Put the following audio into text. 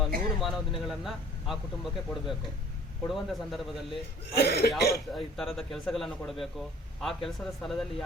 100 ಮಾನವ ದಿನಗಳನ್ನು ಆ ಕುಟುಂಬಕ್ಕೆ ಕೊಡಬೇಕು. ಕೊಡುವಂಥ ಸಂದರ್ಭದಲ್ಲಿ ಯಾವ ಥರದ ಕೆಲಸಗಳನ್ನು ಕೊಡಬೇಕು, ಆ ಕೆಲಸದ ಸ್ಥಳದಲ್ಲಿ.